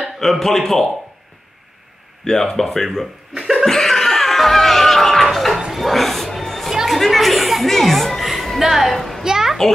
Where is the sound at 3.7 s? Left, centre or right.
Centre.